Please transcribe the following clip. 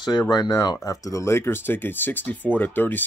Say it right now, after the Lakers take a 64-36